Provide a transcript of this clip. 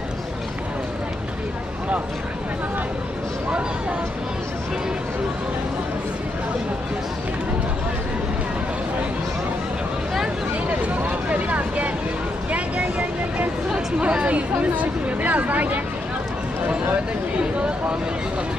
Biraz gel. Gel gel gel gel gel. Saçma. Yüzümüz çıkmıyor. Biraz daha gel.